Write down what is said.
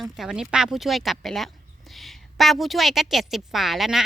แต่วันนี้ป้าผู้ช่วยกลับไปแล้ว ป้าผู้ช่วยก็70 ฝ่าแล้วนะ